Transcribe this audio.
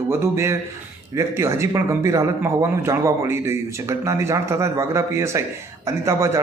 વધુ બે વ્યક્તિઓ હજી પણ ગંભીર હાલતમાં હોવાનું જાણવા મળી રહ્યું છે. ઘટનાની જાણ થતાં જ વાગરા પીએસઆઈ અનિતાબા.